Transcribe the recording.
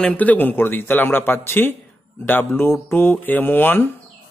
M2 দিয়ে গুণ করে দিই, তাহলে আমরা পাচ্ছি W2 M1।